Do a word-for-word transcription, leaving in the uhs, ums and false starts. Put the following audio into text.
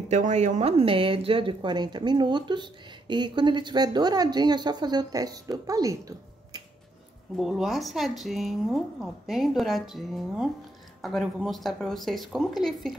Então, aí é uma média de quarenta minutos e quando ele estiver douradinho, é só fazer o teste do palito. Bolo assadinho, ó, bem douradinho. Agora eu vou mostrar pra vocês como que ele fica.